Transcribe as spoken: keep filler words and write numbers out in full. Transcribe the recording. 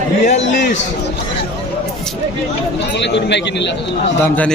বিয়াল্লিশ। দাম জানি।